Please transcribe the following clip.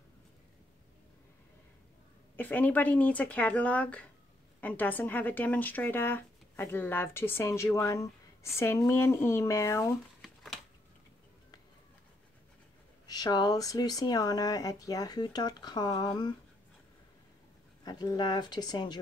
If anybody needs a catalog and doesn't have a demonstrator, I'd love to send you one. Send me an email, shawlsluciano@yahoo.com. I'd love to send you